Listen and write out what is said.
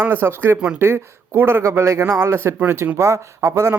சேனலை சப்ஸ்கிரைப் பண்ணிட்டு கூட இருக்க பெல் ஐக்கானை ஆலில் செட் பண்ணி வச்சுங்கப்பா. அப்போ தான்.